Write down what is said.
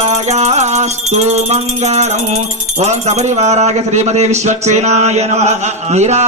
యాస్తు మంగళం. ఓం సపరివారాయ శ్రీమతే విశ్వక్సేనాయ నమః. మీరా.